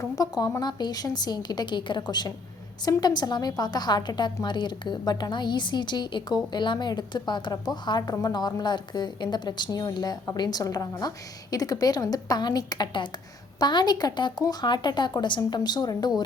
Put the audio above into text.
ரொம்ப காமனாக பேஷண்ட்ஸ் என்கிட்ட கேட்குற கொஷின், சிம்டம்ஸ் எல்லாமே பார்க்க ஹார்ட் அட்டாக் மாதிரி இருக்குது, பட் ஆனால் இசிஜி, எக்கோ எல்லாமே எடுத்து பார்க்குறப்போ ஹார்ட் ரொம்ப நார்மலாக இருக்குது, எந்த பிரச்சனையும் இல்லை அப்படின்னு சொல்கிறாங்கன்னா இதுக்கு பேர் வந்து panic attack. Panic அட்டாக்கும் heart அட்டாக்கோட சிம்டம்ஸும் ரெண்டும்.